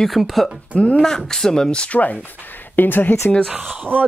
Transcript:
You can put maximum strength into hitting as hard